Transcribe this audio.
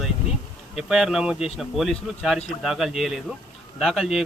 అయింది. ఎఫ్ఐఆర్ నమోదు చేసిన పోలీసులు ఛార్జ్షీట్ దాఖలు చేయలేదు. దాఖలు.